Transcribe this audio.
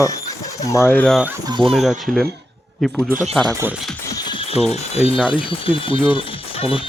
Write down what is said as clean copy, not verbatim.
মায়েরা বোনেরা ছিলেন, এই পুজোটা তারা করে। তো এই নারী শক্তির পুজোর অনুষ্ঠান।